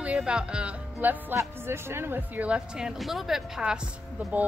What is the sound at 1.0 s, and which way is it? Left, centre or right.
Speech, right.